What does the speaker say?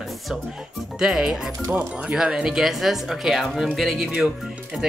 So today I bought. You have any guesses? Okay, I'm gonna give you.